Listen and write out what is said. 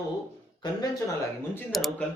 Conventional ಆಗಿ ಮುಂಚಿಂದ ನಾವು.